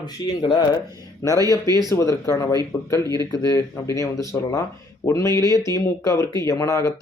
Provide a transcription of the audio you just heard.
விஷயங்களை நிறைய பேசுவதற்கான வாய்ப்புகள் இருக்குது அப்படின்னே வந்து சொல்லலாம். உண்மையிலேயே திமுகவிற்கு யமனாக.